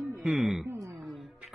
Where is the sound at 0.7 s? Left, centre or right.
Right.